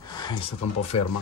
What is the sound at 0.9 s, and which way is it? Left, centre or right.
Speech, left.